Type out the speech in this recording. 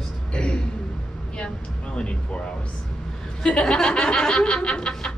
Yeah. I only need 4 hours.